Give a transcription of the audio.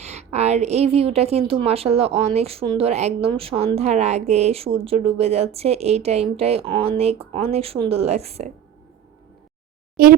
আর এই ভিউটা কিন্তু মাশাআল্লাহ অনেক সুন্দর, একদম সন্ধ্যার আগে সূর্য ডুবে যাচ্ছে এই টাইমটাই অনেক অনেক সুন্দর লাগছে। এর।